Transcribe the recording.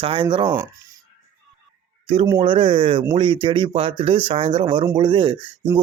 சாயந்தரம் திருமூலர் மூலிகை தேடி பார்த்துட்டு சாயந்தரம் வரும் பொழுது இங்கே.